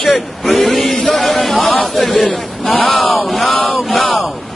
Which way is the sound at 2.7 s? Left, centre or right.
Left.